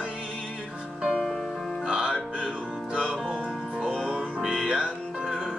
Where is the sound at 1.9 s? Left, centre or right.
Centre.